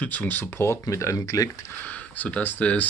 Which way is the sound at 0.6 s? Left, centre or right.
Left.